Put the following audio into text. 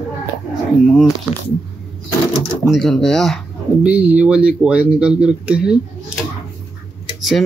निकल गया। अभी ये वाली एक वायर निकाल के रखते हैं। सेम।